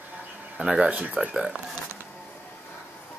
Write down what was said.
And I got sheets like that.